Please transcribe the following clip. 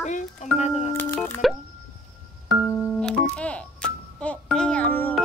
응, 엄마도 먹어. 엄마 먹어.